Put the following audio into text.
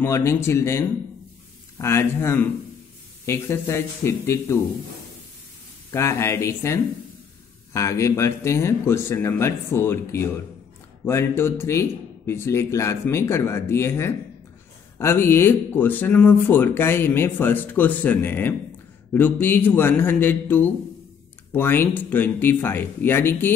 Morning children, आज हम exercise 52 का एडिशन आगे बढ़ते हैं क्वेश्चन नंबर 4 की ओर। 1 2 3 पिछले क्लास में करवा दिए हैं। अब ये क्वेश्चन नंबर 4 का ये में फर्स्ट क्वेश्चन है, रुपीज 102.25 यानी कि।